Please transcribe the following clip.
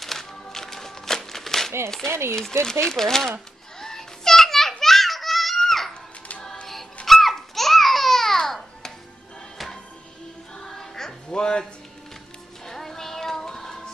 Man, Santa used good paper, huh? Cinderella! What?